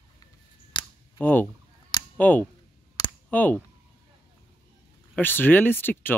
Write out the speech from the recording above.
Oh, oh, oh, it's realistic.